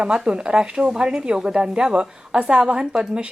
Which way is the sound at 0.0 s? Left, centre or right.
Right.